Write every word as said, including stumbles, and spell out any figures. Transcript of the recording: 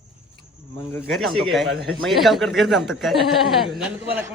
मग घरी थांबतो काय? मग एक काम करत घरी थांबतो काय? तुम्हाला.